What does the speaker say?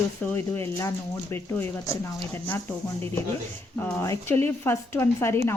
ಇದು ಎಲ್ಲ ನೋಡಿಬಿಟ್ಟು ಇವತ್ತು ನಾವು ಇದನ್ನು ತೊಗೊಂಡಿದ್ದೀವಿ. ಆ್ಯಕ್ಚುಲಿ ಫಸ್ಟ್ ಒಂದು ಸಾರಿ ನಾವು.